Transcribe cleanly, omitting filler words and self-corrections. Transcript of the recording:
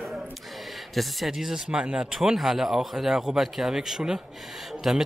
Das ist ja dieses Mal in der Turnhalle auch, in der Robert-Gerwig-Schule. Damit